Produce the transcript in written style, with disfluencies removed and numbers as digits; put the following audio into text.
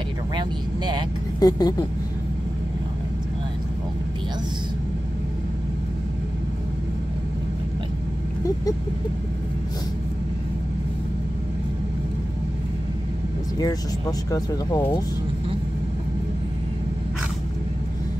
It around his neck. This. His ears are supposed to go through the holes. Mm-hmm.